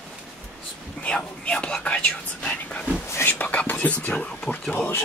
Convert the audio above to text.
Не облокачиваться, да, никак. Я еще пока буду. Делаю упор, делаю.